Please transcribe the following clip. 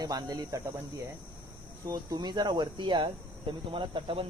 बांधलेली तटबंदी आहे. सो तुम्ही जरा वरती याल तर मी तुम्हाला तटबंदी.